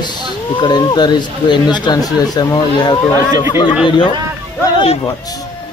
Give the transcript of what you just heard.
ఇక్కడ ఎంత రిస్క్, ఎన్ని స్టంట్స్ చేసామో you have to watch the full video. Keep watch.